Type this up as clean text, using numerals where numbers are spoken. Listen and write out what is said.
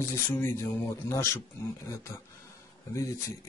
Здесь увидим, вот наши, это, видите,